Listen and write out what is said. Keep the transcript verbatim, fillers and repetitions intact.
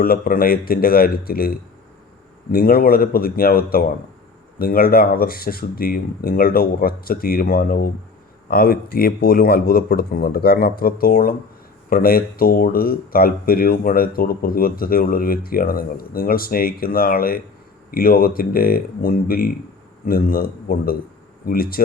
പ്രണയത്തിന്റെ കാര്യത്തിൽ നിങ്ങൾ വളരെ പ്രതിജ്ഞാബദ്ധമാണ്. നിങ്ങളുടെ ആദർശശുദ്ധിയും നിങ്ങളുടെ ഉറച്ച തീരുമാനവും ആ വ്യക്തിയെപ്പോലും അത്ഭുതപ്പെടുത്തുന്നുണ്ട്. കാരണം അത്രത്തോളം പ്രണയത്തോട് താല്പര്യവും പ്രണയത്തോട് പ്രതിബദ്ധതയുള്ളൊരു വ്യക്തിയാണ് നിങ്ങൾ. നിങ്ങൾ സ്നേഹിക്കുന്ന ആളെ ഈ ലോകത്തിന്റെ മുൻപിൽ നിന്ന് കൊണ്ട് വിളിച്ച്.